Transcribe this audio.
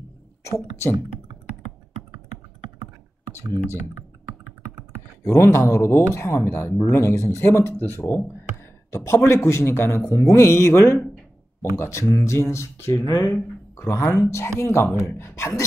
촉진, 증진 이런 단어로도 사용합니다. 물론 여기서는 세 번째 뜻으로 또 public good이니까는 공공의 이익을 뭔가 증진시키는 그러한 책임감을 반드시.